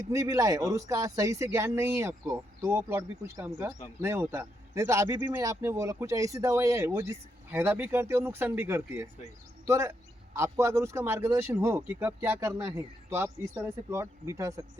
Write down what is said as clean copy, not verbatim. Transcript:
कितनी भी लाए और उसका सही से ज्ञान नहीं है आपको, तो वो प्लॉट भी कुछ काम का नहीं होता। नहीं तो अभी भी मैं आपने बोला, कुछ ऐसी दवाई है वो जिस फायदा भी करती है और नुकसान भी करती है। तो आपको अगर उसका मार्गदर्शन हो कि कब क्या करना है, तो आप इस तरह से प्लॉट बिठा सकते हैं।